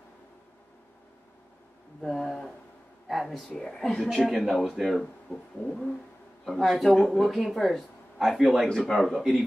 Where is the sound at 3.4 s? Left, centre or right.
Centre.